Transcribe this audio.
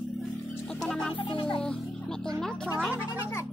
Ito naman si Meeting Melchor.